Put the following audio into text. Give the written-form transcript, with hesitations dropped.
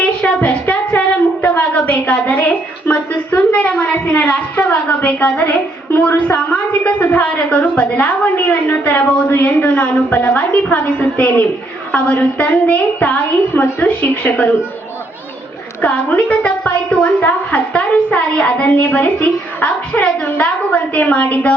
ದೇಶ ಭ್ರಷ್ಟಾಚಾರ ಮುಕ್ತವಾಗಬೇಕಾದರೆ ಮತ್ತು ಸುಂದರ ಮನಸ್ಸಿನ ರಾಷ್ಟ್ರವಾಗಬೇಕಾದರೆ ಮೂರು ಸಾಮಾಜಿಕ ಸುಧಾರಕರು ಬದಲಾವಣೆಯನ್ನು ತರಬಹುದು ಎಂದು ನಾನು ಬಲವಾಗಿ ಭಾವಿಸುತ್ತೇನೆ. ಅವರು ತಂದೆ, ತಾಯಿ ಮತ್ತು ಶಿಕ್ಷಕರು. ಕಾಗುಣಿತ ತಪ್ಪಾಯಿತು ಅಂತ ಹತ್ತಾರು ಸಾರಿ ಅದನ್ನೇ ಬರೆಸಿ ಅಕ್ಷರ ದುಂಡಾಗುವಂತೆ ಮಾಡಿದ.